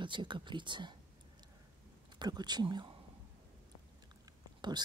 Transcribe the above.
Kaplicy w Prokocimiu.